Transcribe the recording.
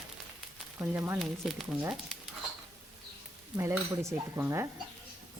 கொஞ்சமாக நெய் சேர்த்துக்கோங்க. மிளகு பொடி சேர்த்துக்கோங்க.